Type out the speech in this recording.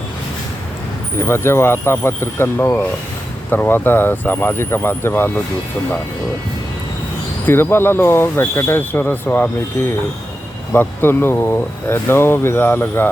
ఈ మధ్య వార్తాపత్రికల్లో, తర్వాత సామాజిక మాధ్యమాల్లో చూస్తున్నాను. తిరుమలలో వెంకటేశ్వర స్వామికి భక్తులు ఎన్నో విధాలుగా.